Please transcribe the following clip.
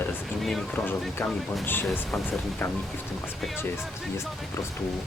Z innymi krążownikami bądź z pancernikami i w tym aspekcie jest po prostu